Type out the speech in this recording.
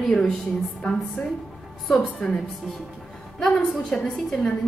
Регулирующей инстанции собственной психики. В данном случае относительно.